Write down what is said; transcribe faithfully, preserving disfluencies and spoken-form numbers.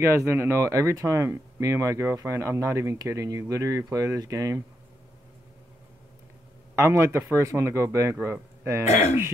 You guys didn't know, every time me and my girlfriend, I'm not even kidding you, literally play this game, I'm like the first one to go bankrupt, and